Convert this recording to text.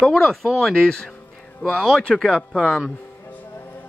But what I find is, well, I took up